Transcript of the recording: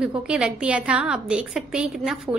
भिगो के रख दिया था। आप देख सकते हैं कितना फूल।